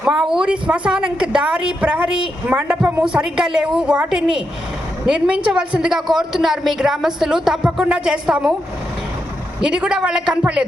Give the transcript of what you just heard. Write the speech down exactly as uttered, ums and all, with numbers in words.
మా ఊరి శ్మశానంకి దారి, ప్రహరీ, మండపము సరిగ్గా లేవు. వాటిని నిర్మించవలసిందిగా కోరుతున్నారు మీ గ్రామస్తులు. తప్పకుండా చేస్తాము. ఇది కూడా వాళ్ళకి కనపడలేదు.